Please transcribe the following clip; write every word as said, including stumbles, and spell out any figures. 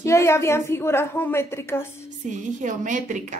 Y ahí habían figuras geométricas. Sí, geométricas.